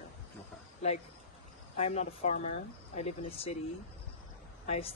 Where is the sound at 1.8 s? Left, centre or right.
Left.